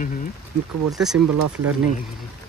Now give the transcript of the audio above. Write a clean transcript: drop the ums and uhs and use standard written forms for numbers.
इनको बोलते हैं symbol of learning.